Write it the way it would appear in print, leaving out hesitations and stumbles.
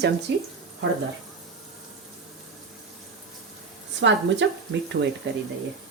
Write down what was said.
ચમચી હળદર, સ્વાદ મુજબ મીઠું એડ કરી દઈએ.